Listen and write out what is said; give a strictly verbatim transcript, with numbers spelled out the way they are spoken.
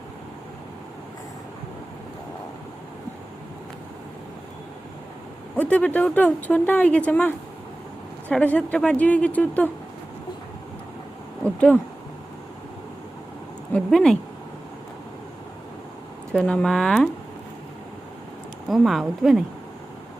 উঠো বেটা উঠো, সন্ধ্যা হয়ে গেছে মা, সাড়ে সাতটা বাজি হয়ে গেছে, উঠো উঠো। উঠবে নাই সোনা মা? ও মা উঠবে নাই?